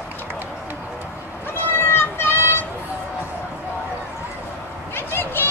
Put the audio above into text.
Come on, offense! Get your